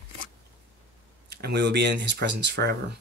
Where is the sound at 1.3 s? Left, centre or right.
Right.